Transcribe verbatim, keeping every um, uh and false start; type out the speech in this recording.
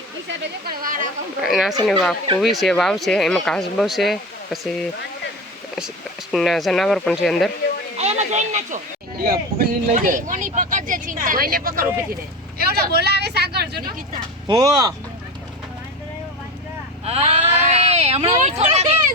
અને આ છે ને વાવ કુવી છે, વાવ છે, એમાં કાચબો છે, પછી જનાવર પણ છે અંદર. એમાં જોઈને નાખો. પકડીને લઈ જાય. કોની પકડજે ચિંતા. કોઈને પકડ ઊભી થઈને. એવડો બોલાવે સાગર જો. હું હમણાં ઉઠો લાગે.